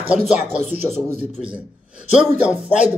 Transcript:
According to our constitution, suppose dey prison. So if we can fight the